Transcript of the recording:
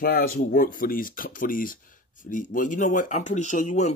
Surprised who worked for these. Well, you know what? I'm pretty sure you wouldn't.